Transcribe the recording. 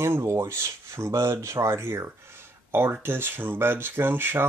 Invoice from Bud's right here. Ordered this from Bud's Gunshop.